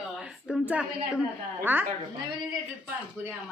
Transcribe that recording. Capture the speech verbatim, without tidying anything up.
तुमचा तुम हा? नवीन देतात पानपुरी आम्हाला.